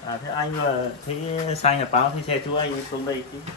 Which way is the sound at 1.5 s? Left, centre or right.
Left.